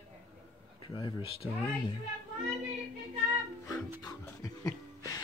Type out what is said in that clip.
Driver's still in there.